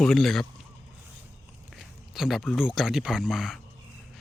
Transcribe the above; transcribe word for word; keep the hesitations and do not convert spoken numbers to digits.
ฟื้นเลยครับ สำหรับฤดูกาลที่ผ่านมา